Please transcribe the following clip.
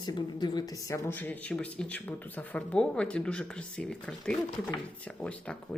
Буду дивитися, може, я чимось іншим буду зафарбовувати. Дуже красиві картинки, дивіться, ось так.